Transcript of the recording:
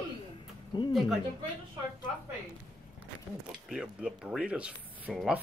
The bread is so fluffy. Oh, the bread is fluffy.